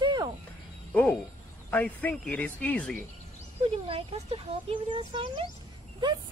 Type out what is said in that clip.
Do? Oh, I think it is easy. Would you like us to help you with your assignment? That's